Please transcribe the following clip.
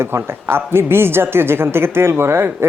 ঘন্টায়। আপনি বীজ জাতীয় যেখান থেকে তেল ভরায়।